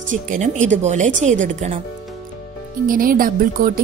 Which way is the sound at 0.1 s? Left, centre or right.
Right.